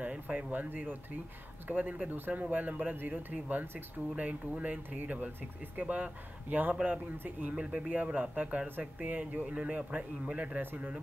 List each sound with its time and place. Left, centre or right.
0.0 s speech: right
10.6 s a man's voice: right